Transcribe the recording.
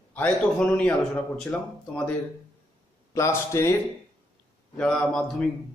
আয়তঘন নিয়ে আলোচনা করছিলাম। তোমাদের ক্লাস 10-এর যারা মাধ্যমিক।